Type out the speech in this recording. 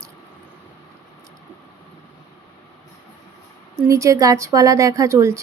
নিচে গাছপালা দেখা চলছে।